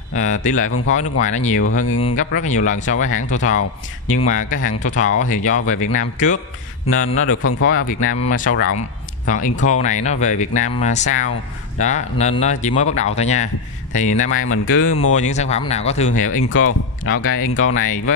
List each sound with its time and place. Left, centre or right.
0.1 s speech: centre
1.7 s speech: left
2.0 s speech: centre
7.2 s speech: left
8.7 s speech: left
14.3 s speech: left
15.1 s speech: centre
16.3 s speech: left